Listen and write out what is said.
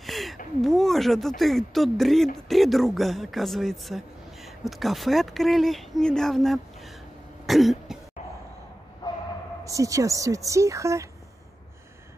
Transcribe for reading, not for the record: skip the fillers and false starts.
Боже, тут три друга, оказывается. Вот кафе открыли недавно. Сейчас все тихо.